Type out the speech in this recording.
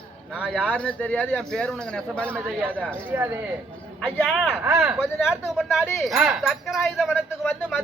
நான் யாருன்னு தெரியாது, என் பேரு உனக்கு நெசமாலுமே தெரியாதா? தெரியாது. ஐயா, கொஞ்ச நேரத்துக்கு முன்னாடி சக்கராயுத வனத்துக்கு வந்து.